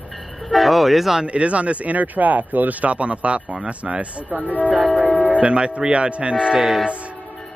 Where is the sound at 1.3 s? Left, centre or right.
Right.